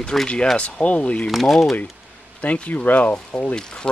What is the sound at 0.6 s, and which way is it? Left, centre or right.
Speech, left.